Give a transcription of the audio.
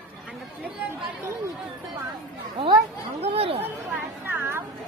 அந்த பிள்ளை திட்டி நீ திட்டு வாங்க. ஓய், அங்க பாரு.